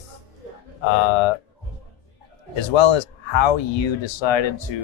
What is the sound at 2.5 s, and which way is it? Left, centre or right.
Speech, left.